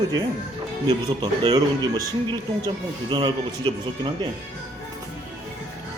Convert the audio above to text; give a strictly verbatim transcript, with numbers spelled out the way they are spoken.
그지? 근데 무섭다. 나 여러분들이 뭐 신길동 짬뽕 도전할까봐 진짜 무섭긴 한데.